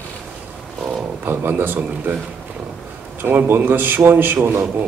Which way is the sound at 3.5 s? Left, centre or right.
Right.